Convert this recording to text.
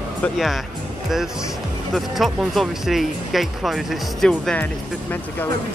But yeah, there's the top one's obviously gate closed, it's still there and it's meant to go.